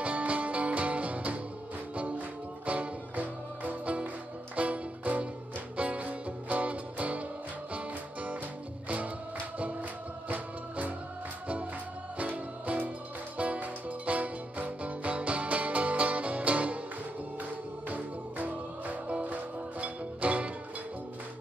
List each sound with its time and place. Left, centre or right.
0.0 s music: right
12.2 s music: right